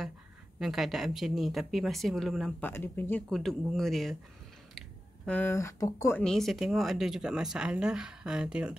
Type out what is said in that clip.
Dalam keadaan macam ni, tapi masih belum nampak dia punya kuduk bunga dia. Pokok ni saya tengok ada juga masalah. Tengok.